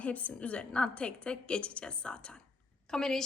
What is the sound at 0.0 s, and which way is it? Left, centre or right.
A woman's voice, centre.